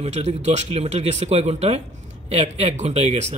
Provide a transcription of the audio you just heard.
দিকে 10 কিলোমিটার গেছে কয় ঘন্টায়? এক ঘন্টায় গেছে।